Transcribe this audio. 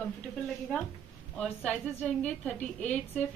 Comfortable लगेगा। और sizes रहेंगे 38 से।